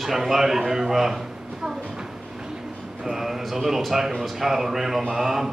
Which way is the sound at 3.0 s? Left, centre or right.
Centre.